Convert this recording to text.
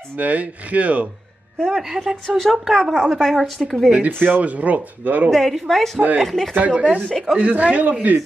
Nee, geel. Ja, maar het lijkt sowieso op camera allebei hartstikke wit. Nee, die van jou is rot, daarom. Nee, die van mij is gewoon echt lichtgeel. Kijk maar, Best. Ik is het geel of niet?